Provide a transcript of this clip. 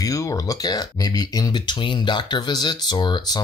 View or look at, maybe in between doctor visits or at some